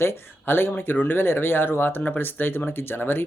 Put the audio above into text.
అలాగే మనకి 2026 వాతావరణ పరిస్థితి అయితే మనకి జనవరి.